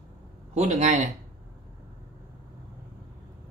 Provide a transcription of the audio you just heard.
Hút được ngay này.